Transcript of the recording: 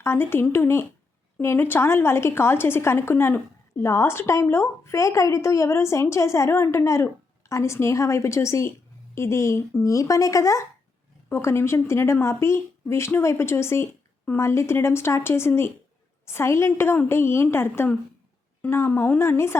అంది తింటూనే. నేను ఛానల్ వాళ్ళకి కాల్ చేసి కనుక్కున్నాను. లాస్ట్ టైంలో ఫేక్ ఐడితో ఎవరో సెండ్ చేశారు అంటున్నారు అని స్నేహ వైపు చూసి, ఇది నీ పనే కదా? ఒక నిమిషం తినడం ఆపి విష్ణు వైపు చూసి మళ్ళీ తినడం స్టార్ట్ చేసింది. సైలెంట్గా ఉంటే ఏంటి అర్థం? నా మౌనాన్ని.